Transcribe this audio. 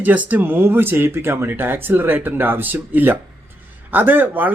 Just move ചെയ്യിപ്പിക്കാൻ വേണ്ടിയിട്ട് ആക്സിലറേറ്ററിന്റെ ആവശ്യം ഇല്ല. അത് വളരെ.